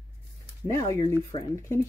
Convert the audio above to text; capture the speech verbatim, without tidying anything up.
Now your new friend can